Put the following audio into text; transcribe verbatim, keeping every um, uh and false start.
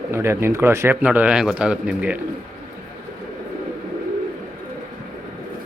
ನೋಡಿ, ಅದು ನಿಂತ್ಕೊಳ್ಳೋ ಶೇಪ್ ನೋಡಿದ್ರೆ ಗೊತ್ತಾಗುತ್ತೆ ನಿಮಗೆ.